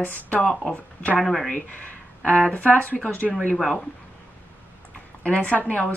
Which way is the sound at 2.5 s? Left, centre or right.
Left.